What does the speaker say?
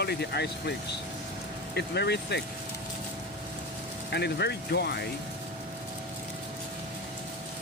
Quality ice flakes. It's very thick and it's very dry.